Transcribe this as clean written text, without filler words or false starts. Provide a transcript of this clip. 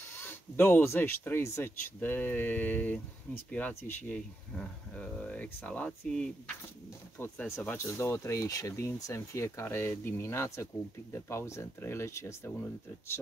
20-30 de inspirații și exhalații. Puteți să faceți 2-3 ședințe în fiecare dimineață cu un pic de pauză între ele și este unul dintre